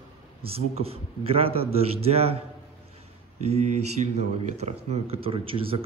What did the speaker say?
Звуков града, дождя и сильного ветра, ну, который через окно.